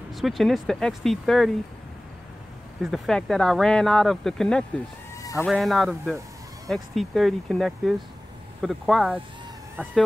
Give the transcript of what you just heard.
Switching this to XT30 is the fact that I ran out of the connectors. I ran out of the XT30 connectors for the quads. I still